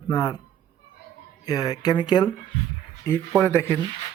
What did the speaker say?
আপনার কেমিক্যাল। এরপরে দেখেন।